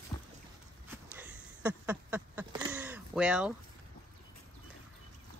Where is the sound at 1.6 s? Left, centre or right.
Centre.